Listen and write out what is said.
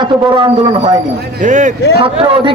এত বড় আন্দোলন হয়নি। ছাত্র।